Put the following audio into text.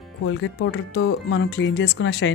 Colgate పౌడర్తో మనం clean చేసుకున్న shine.